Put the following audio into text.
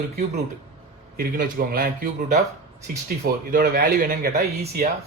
ஒரு cube root இருக்குன்னு வச்சுக்கோங்களேன். Cube root of 64. இதோட வேல்யூ என்னன்னு கேட்டால் ஈஸியாக.